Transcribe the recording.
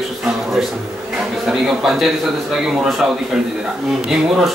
Okay sir, ಈಗ ಪಂಚಾಯತಿ ಸದಸ್ಯರಾಗಿ 3 ವರ್ಷ ಅವಧಿ ಕಳೆದಿದ್ದೀರಾ. ಈ 3 ವರ್ಷ.